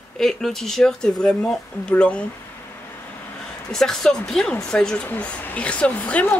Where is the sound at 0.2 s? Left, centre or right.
Centre.